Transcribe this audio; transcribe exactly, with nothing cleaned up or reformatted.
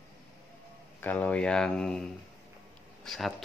Kalau yang satu.